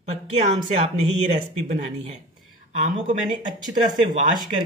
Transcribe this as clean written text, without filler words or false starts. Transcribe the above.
पक्के आम से आपने ही ये रेसिपी बनानी है। आमों को मैंने अच्छी तरह से वॉश कर।